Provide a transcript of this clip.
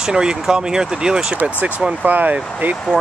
Or you can call me here at the dealership at 615-849.